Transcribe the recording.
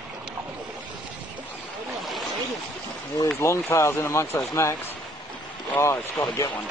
There's long tails in amongst those macks. Oh, it's got to get one.